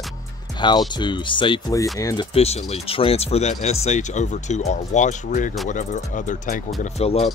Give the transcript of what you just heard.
How to safely and efficiently transfer that SH over to our wash rig or whatever other tank we're going to fill up.